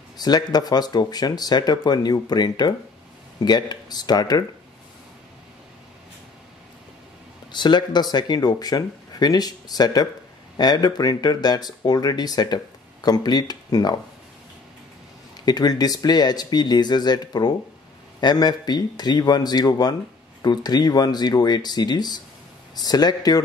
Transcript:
Select the first option, set up a new printer, get started. Select the second option, finish setup, add a printer that's already set up, complete now. It will display HP LaserJet Pro MFP 3101 to 3108 series. Select your